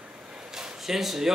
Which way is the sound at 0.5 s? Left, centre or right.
Centre.